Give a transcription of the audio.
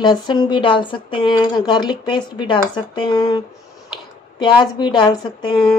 लहसुन भी डाल सकते हैं, गार्लिक पेस्ट भी डाल सकते हैं, प्याज भी डाल सकते हैं।